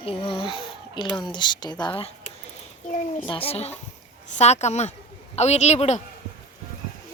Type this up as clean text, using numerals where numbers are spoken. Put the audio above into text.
ಇವು ಇಲ್ಲೊಂದಿಷ್ಟು ಇದ್ದಾವೆ ದಾಸ. ಸಾಕಮ್ಮ, ಅವು ಇರಲಿ ಬಿಡು.